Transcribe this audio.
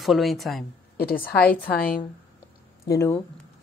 Following time. It is high time.